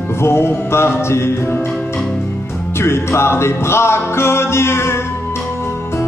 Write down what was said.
Vont partir, tués par des braconniers.